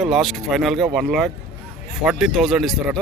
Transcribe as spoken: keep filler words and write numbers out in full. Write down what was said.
Last ఫైనల్గా one lock forty thousand ఇస్తారట.